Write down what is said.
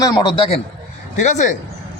Motor দেখেন, ঠিক আছে।